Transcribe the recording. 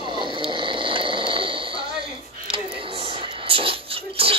5 minutes.